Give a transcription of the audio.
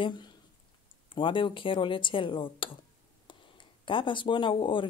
Wabe uCarol ethe loxo. Ngapha sibona uOri.